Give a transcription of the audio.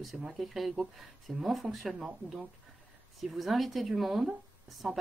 C'est moi qui ai créé le groupe, c'est mon fonctionnement. Donc, si vous invitez du monde, sans